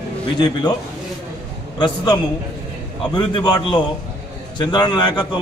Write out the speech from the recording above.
బీజేపీలో ప్రస్తుతము అభివృద్ధి బాటలో చంద్రన్న నాయకత్వంలో.